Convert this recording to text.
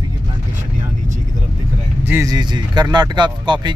Plantation यहाँ नीचे की तरफ दिख रहा है। जी जी जी, कर्नाटका कॉफ़ी।